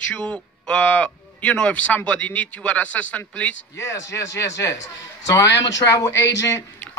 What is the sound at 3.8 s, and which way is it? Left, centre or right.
Speech, left.